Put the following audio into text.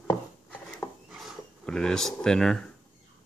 But it is thinner.